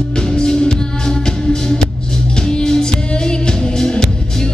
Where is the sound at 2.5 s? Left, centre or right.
Centre.